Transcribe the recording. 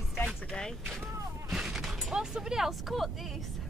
Day today. Well, somebody else caught this.